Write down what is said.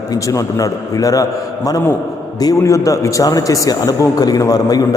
అర్పించును అంటున్నాడు. ప్రియులారా, మనము దేవుని యొద్ద విచారణ చేసే అనుభవం కలిగిన వారమై ఉండాలి.